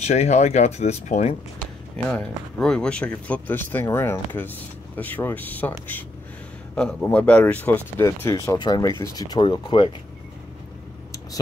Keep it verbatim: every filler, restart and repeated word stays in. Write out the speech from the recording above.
Show you how I got to this point. Yeah, I really wish I could flip this thing around because this really sucks. Uh, but my battery's close to dead too, so I'll try and make this tutorial quick.